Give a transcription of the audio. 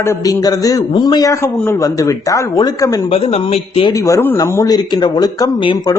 அப்படிங்கிறது உண்மையாக உன்னுள் வந்துவிட்டால் ஒழுக்கம் என்பது நம்மை தேடி வரும். நம்முள் இருக்கின்ற ஒழுக்கம் மேம்படும்.